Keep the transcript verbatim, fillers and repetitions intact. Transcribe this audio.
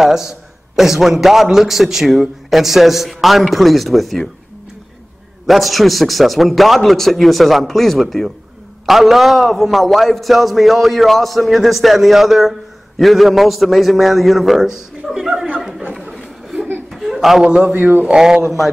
Is when God looks at you and says, I'm pleased with you. That's true success. When God looks at you and says, I'm pleased with you. I love when my wife tells me, oh, you're awesome, you're this, that, and the other. You're the most amazing man in the universe. I will love you all of my